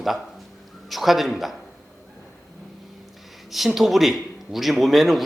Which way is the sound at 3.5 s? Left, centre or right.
Centre.